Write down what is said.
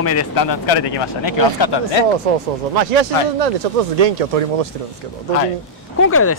です。だんだん疲れてきましたね。今日暑かったんでね。そうそうそうそう。まあ日が沈んだんでちょっとずつ元気を取り戻してるんですけど、同時に、今回はで